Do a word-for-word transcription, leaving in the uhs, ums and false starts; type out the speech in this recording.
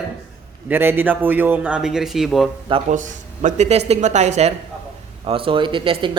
Niready na po yung aming resibo. Tapos, magte-testing ba tayo, sir? Oh, so, iti-testing.